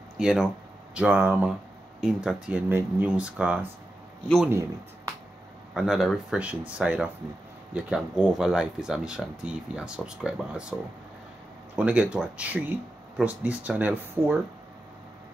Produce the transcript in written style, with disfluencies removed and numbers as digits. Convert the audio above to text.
You know, drama, entertainment, newscast, you name it. Another refreshing side of me. You can go over Life is a Mission TV and subscribe also. When you get to a 3 plus this channel 4.